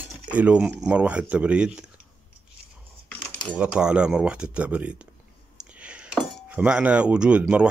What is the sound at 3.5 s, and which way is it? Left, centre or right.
Speech, centre.